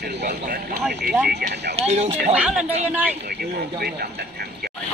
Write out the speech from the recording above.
Bảo lên đi anh ơi.